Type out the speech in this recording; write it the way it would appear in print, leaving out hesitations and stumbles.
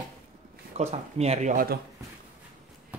cosa mi è arrivato.